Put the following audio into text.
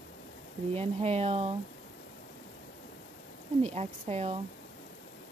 For the inhale and the exhale.